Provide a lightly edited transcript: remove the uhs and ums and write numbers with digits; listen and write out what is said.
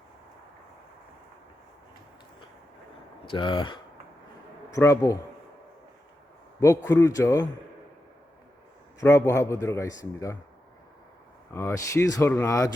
자, 브라보 머크루저 브라보 하버 들어가 있습니다. 시설은 아주